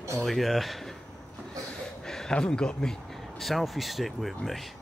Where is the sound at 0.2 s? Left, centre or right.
Centre.